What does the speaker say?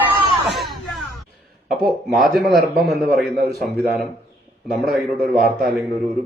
അപ്പോൾ മാധ്യമധർമ്മം എന്ന് പറയുന്ന ഒരു സംവിധാനം നമ്മുടെ കയ്യിലോട്ട് ഒരു വാർത്ത അല്ലെങ്കിൽ ഒരു